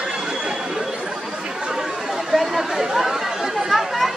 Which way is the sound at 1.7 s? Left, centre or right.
Centre.